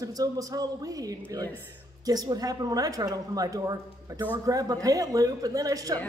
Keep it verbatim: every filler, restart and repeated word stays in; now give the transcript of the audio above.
And it's almost Halloween. Be like, Yes. guess what happened when I tried to open my door? My door grabbed my Yeah. pant loop, and then I shut Yeah.